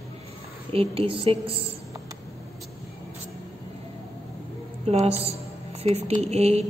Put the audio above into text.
86 plus 58.